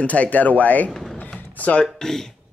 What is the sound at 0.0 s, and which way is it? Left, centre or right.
Speech, left.